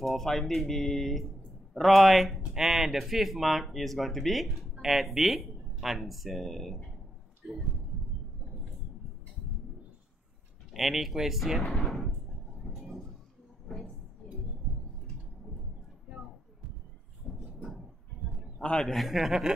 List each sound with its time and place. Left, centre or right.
0.0 s speech: centre
10.7 s speech: centre
13.7 s a sound: centre
17.3 s a sound: centre
18.8 s a man's voice: centre
19.0 s speech: centre